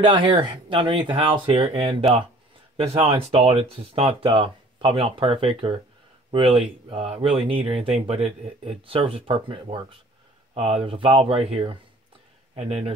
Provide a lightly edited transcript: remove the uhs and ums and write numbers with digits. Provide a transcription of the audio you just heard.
Down here underneath the house here, and this is how I installed it. It's not probably not perfect or really neat or anything, but it serves its purpose. It works. There's a valve right here, and then